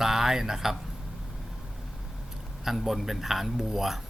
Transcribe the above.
ซ้ายนะครับ ด้านบนเป็นฐานบัว